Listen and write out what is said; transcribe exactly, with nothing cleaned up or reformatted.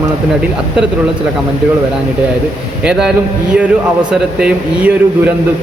സമ്മേളനത്തിനടിയിൽ അത്തരത്തിലുള്ള ചില കമൻറ്റുകൾ വരാനിടയായത്. ഏതായാലും ഈ ഒരു അവസരത്തെയും ഈ ഒരു ദുരന്ത.